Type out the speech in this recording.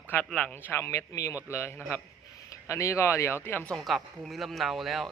คัดหลังชามเม็ดมีหมดเลยนะครับ อันนี้ก็เดี๋ยวเตรียมส่งกลับภูมิลำเนาแล้ว